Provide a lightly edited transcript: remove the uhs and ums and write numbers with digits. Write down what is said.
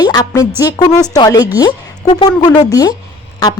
আপনি যে কোনো স্টলে গিয়ে কুপনগুলো দিয়ে আপনি।